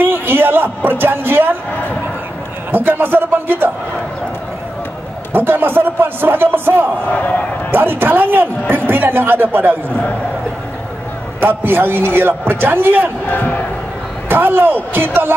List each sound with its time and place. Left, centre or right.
0.0 s a man's voice: right
2.7 s a man's voice: right
5.3 s a man's voice: right
7.1 s speech: left
7.7 s a man's voice: right
11.4 s a man's voice: right
13.3 s speech: left
14.3 s a man's voice: right